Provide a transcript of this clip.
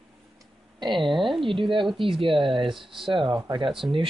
And you do that with these guys. So, I got some new